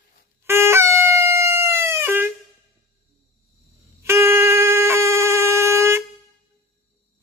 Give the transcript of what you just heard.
(no speech)